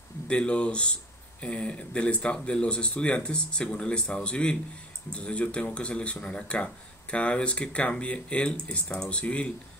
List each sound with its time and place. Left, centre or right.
0.3 s speech: centre